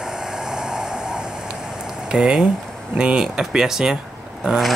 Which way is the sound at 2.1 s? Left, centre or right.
Centre.